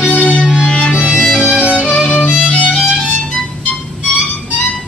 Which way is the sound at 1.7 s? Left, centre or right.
Left.